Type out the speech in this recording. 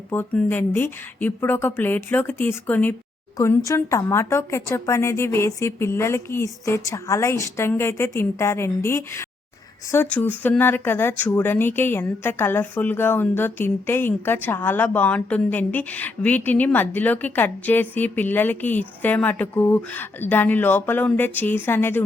సరిపోతుందండి. ఇప్పుడు ఒక ప్లేట్లోకి తీసుకొని కొంచెం టమాటో కెచప్ అనేది వేసి పిల్లలకి ఇస్తే చాలా ఇష్టంగా అయితే తింటారండి. సో చూస్తున్నారు కదా, చూడనీకే ఎంత కలర్ఫుల్గా ఉందో, తింటే ఇంకా చాలా బాగుంటుందండి. వీటిని మధ్యలోకి కట్ చేసి పిల్లలకి ఇస్తే మటుకు దాని లోపల ఉండే చీజ్ అనేది.